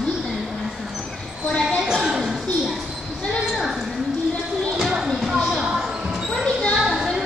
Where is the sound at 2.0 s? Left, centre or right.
Centre.